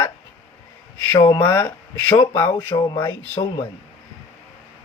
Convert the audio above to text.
Siopao, siomai, suman.